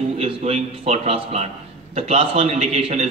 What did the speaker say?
Who is going for transplant. The class 1 indication is